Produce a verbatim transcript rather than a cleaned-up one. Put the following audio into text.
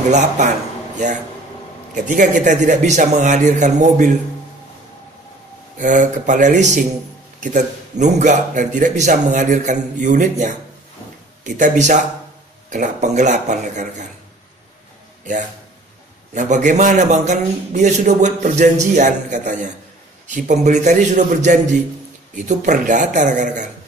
Penggelapan ya. Ketika kita tidak bisa menghadirkan mobil eh, kepada leasing, kita nunggak dan tidak bisa menghadirkan unitnya, kita bisa kena penggelapan rekan-rekan. Ya. Nah, bagaimana Bang, kan dia sudah buat perjanjian katanya. Si pembeli tadi sudah berjanji, itu perdata rekan-rekan.